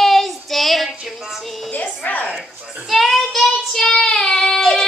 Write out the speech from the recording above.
That's right. Stir.